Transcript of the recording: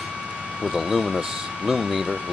With a luminous lumimeter.